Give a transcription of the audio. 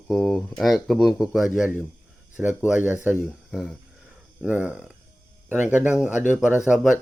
Kebun koko Haji Halim selaku ayah saya. Nah, kadang-kadang ada para sahabat.